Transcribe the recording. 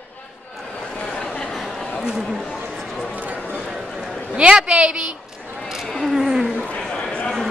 Yeah, baby.